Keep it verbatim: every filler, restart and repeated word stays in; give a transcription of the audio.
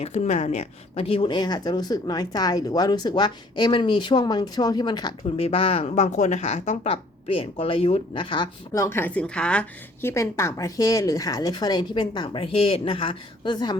ขึ้นมาเนี่ยบางทีคุณเองค่ะจะรู้สึกน้อยใจหรือว่ารู้สึกว่าเอ๊ะมันมีช่วงบางช่วงที่มันขาดทุนไปบ้าง บางคนนะคะ ต้องปรับเปลี่ยนกลยุทธ์นะคะ ลองหาสินค้าที่เป็นต่างประเทศ หรือหา reference ที่เป็นต่างประเทศนะคะ ก็จะทำ